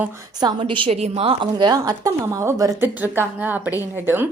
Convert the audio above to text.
சாமுண்டீஸ்வரி அம்மா அவங்க அத்தை மாமாவை வறுத்துட்டு இருக்காங்க அப்படின்னதும்.